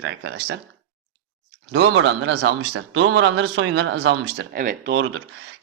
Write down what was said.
Arkadaşlar. Doğum oranları azalmıştır. Doğum oranları son yıllarda azalmıştır. Evet, doğrudur.